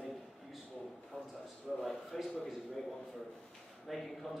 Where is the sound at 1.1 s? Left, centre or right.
Left.